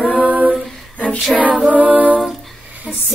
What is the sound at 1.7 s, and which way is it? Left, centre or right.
Speech, right.